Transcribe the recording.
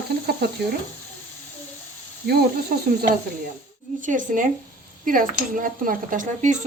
Altını kapatıyorum. Yoğurtlu sosumuzu hazırlayalım. İçerisine biraz tuzunu attım arkadaşlar. Bir su